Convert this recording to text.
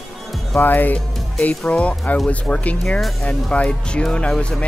By April, I was working here, and by June, I was a